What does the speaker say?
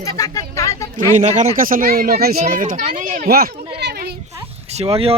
तुम्ही ना, कारण कशाला लोकांना शिवा देता? वा शिवा.